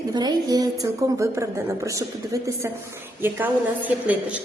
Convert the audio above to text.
Дверей є цілком виправдана. Прошу подивитися, яка у нас є плиточка.